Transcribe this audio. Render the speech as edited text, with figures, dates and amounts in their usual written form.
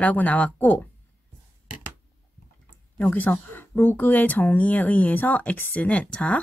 라고 나왔고, 여기서 로그의 정의에 의해서 x는, 자,